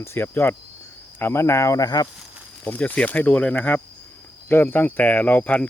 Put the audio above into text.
เสียบยอด มะนาวนะครับ ผมจะเสียบให้ดูเลยนะครับ เริ่มตั้งแต่เราพัน